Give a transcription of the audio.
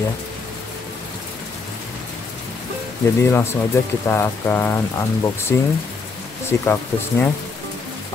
Ya. Jadi langsung aja kita akan unboxing si kaktusnya.